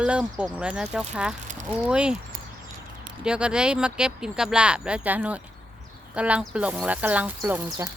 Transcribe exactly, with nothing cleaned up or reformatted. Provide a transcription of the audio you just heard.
เริ่มป่งแล้วนะเจ้าค่ะโอ้ย เดี๋ยวก็ได้มาเก็บกินกับลาบแล้วจ้ะหนุ่ย กำลังปลงแล้วกำลังปลงจ้ะ